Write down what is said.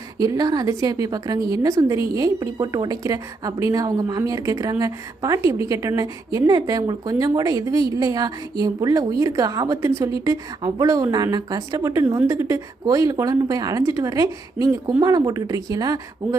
எல்லாரும் அதிர்ச்சியாக போய் பார்க்குறாங்க. என்ன சுந்தரி, ஏன் இப்படி போட்டு உடைக்கிற அப்படின்னு அவங்க மாமியார் கேட்குறாங்க. பாட்டி இப்படி கேட்டோன்னே, என்ன அத்தை உங்களுக்கு கொஞ்சம் கூட எதுவே இல்லையா? என் புள்ள உயிருக்கு ஆபத்துன்னு சொல்லிட்டு அவ்வளோ நான் கஷ்டப்பட்டு நொந்துக்கிட்டு கோயில் குளம்னு போய் அலைஞ்சிட்டு வர்றேன், நீங்கள் கும்மாளம் போட்டுக்கிட்டு இருக்கீங்களா? உங்கள்